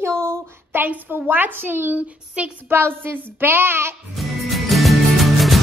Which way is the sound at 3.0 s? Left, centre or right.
Right.